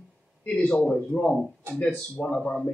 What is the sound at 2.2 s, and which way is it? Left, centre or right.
Speech, left.